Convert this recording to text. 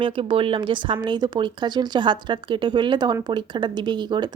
আমি ওকে বললাম যে সামনেই তো পরীক্ষা চলছে, হাত টাত কেটে ফেললে তখন পরীক্ষাটা দিবে কী করে?